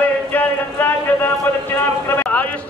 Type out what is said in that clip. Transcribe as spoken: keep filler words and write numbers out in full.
ఆయుష్.